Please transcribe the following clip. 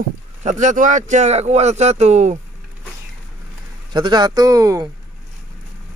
Satu-satu aja, nggak kuat satu-satu. Satu-satu.